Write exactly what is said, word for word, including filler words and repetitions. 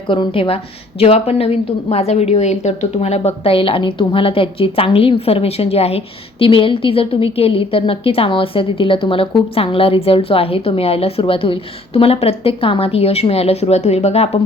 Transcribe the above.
करून ठेवा. जेव्हा पण नवीन तुम माझा व्हिडिओ येईल तर तो तुम्हाला बघता येईल आणि तुम्हाला त्याची चांगली इन्फॉर्मेशन जी आहे ती मिळेल. ती जर तुम्ही केली तर नक्कीच अमावस्या तिथीला तुम्हाला खूप चांगला रिझल्ट जो आहे तो मिळायला सुरुवात होईल. तुम्हाला प्रत्येक कामात यश मिळायला सुरुवात होईल. बघा, आपण.